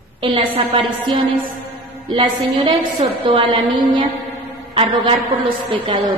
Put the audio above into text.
En las apariciones, la Señora exhortó a la niña a rogar por los pecadores.